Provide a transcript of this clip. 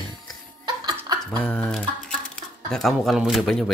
Cuma nggak, kamu kalau mau nyoba-nyoba.